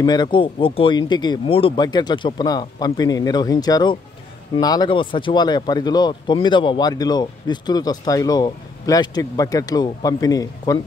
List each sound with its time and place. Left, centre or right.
0.0 s speech: centre